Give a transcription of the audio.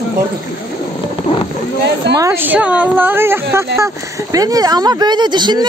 Maşallah ya. Beni ama böyle düşünme.